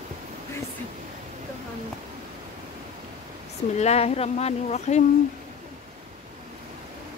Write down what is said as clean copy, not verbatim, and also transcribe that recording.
Bismillahirrahmanirrahim.